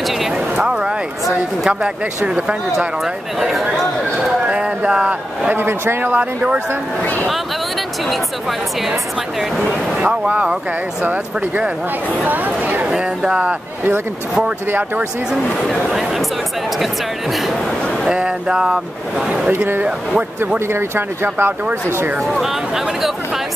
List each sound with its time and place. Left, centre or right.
0.2 s a sound: centre
1.3 s speech: centre
3.3 s speech: centre
4.2 s speech: centre
5.5 s a man's voice: right
9.7 s a man's voice: right
12.9 s speech: centre
14.7 s a man's voice: right
18.1 s speech: centre
19.5 s speech: right